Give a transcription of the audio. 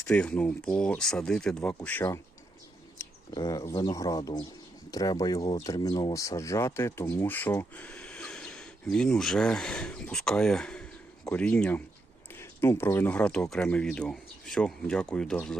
Встигну посадити два куща винограду. Треба його терміново саджати, тому що він вже пускає коріння. Ну, про виноград то окреме відео. Все, дякую за.